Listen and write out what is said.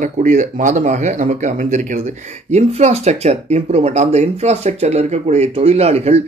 வரக்கூடிய மாதமாக நமக்கு அமைந்திருக்கிறது. இன்ஃப்ராஸ்ட்ரக்சர் இம்ப்ரூவ்மெண்ட், அந்த இன்ஃப்ராஸ்ட்ரக்சரில் இருக்கக்கூடிய தொழிலாளிகள்.